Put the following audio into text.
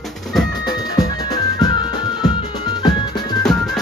(no speech)